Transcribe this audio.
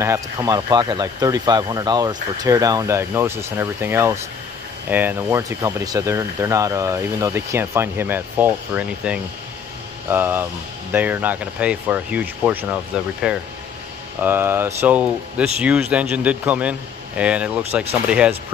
Have to come out of pocket like $3,500 for teardown, diagnosis, and everything else. And the warranty company said they're not, even though they can't find him at fault for anything, they are not going to pay for a huge portion of the repair. So this used engine did come in, and it looks like somebody has